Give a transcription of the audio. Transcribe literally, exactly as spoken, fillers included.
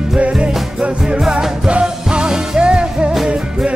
Ready, 'cause here I go. Oh, yeah. Get ready.